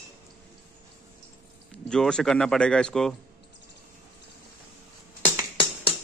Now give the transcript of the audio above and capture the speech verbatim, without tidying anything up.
जोर से करना पड़ेगा इसको।